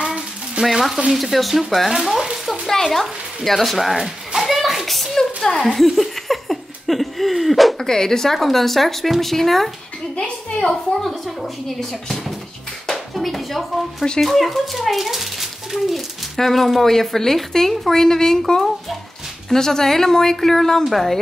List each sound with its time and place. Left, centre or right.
0.6 s stir: centre
1.1 s speech: centre
2.7 s speech: centre
4.5 s a sound: centre
7.8 s speech: centre
10.1 s a woman's voice: left
10.9 s speech: centre
12.8 s speech: centre
16.3 s speech: centre
19.5 s speech: centre